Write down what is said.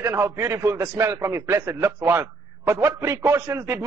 How beautiful the smell from his blessed lips was. But what precautions did